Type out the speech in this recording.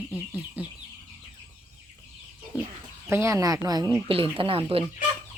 พญานาคหน่อยมันไปเล่นแตะน้ำเพิ่น